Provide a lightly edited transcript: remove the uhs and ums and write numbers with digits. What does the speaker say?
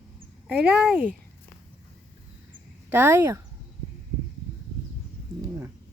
ไอ้ได้ ได้อะ Yeah.